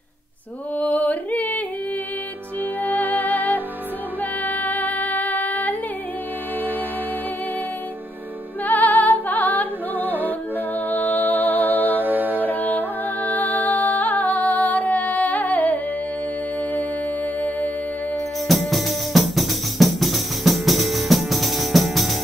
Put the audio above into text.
Su ricci e su belli, me fanno innamorare.